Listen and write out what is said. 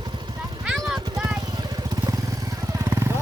Hello guys.